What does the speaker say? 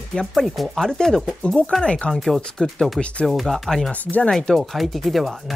やっぱりある程度動かない環境を作っておく必要があります。じゃないと快適ではな